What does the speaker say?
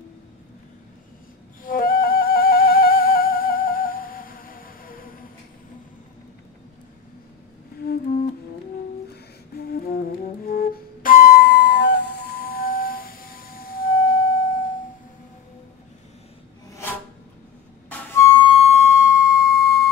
(no speech)